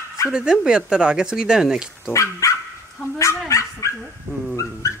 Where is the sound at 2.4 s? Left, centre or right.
Left.